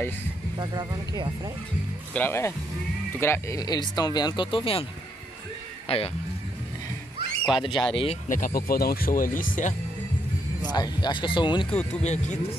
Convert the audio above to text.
Tá gravando aqui, à frente? Grava, é. Eles estão vendo que eu tô vendo. Aí, ó. Quadra de areia. Daqui a pouco vou dar um show ali, certo? Acho que eu sou o único youtuber aqui.